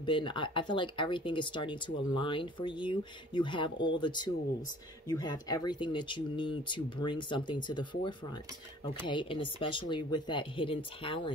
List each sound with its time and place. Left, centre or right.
0.0 s speech: left